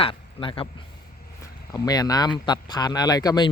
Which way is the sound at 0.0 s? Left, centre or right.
Left.